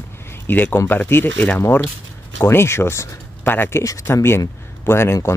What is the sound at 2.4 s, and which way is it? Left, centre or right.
Speech, left.